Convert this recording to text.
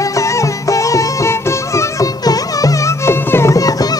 (no speech)